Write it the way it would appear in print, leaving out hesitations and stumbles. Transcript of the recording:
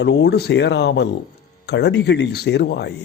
கடலோடு சேராமல் கழனிகளில் சேர்வாயே.